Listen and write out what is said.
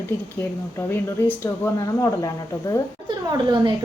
ഇരിക്കുകയായിരുന്നു കേട്ടോ. വീണ്ടും റീസ്റ്റോക്ക് വന്ന മോഡലാണ് കേട്ടോ ഇത്. അടുത്തൊരു മോഡൽ വന്നേക്കുന്നത്.